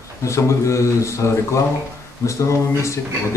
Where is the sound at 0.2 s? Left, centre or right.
Left.